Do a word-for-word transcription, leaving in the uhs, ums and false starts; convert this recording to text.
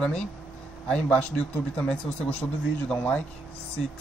Pra mim. Aí embaixo do YouTube também, se você gostou do vídeo, dá um like. Se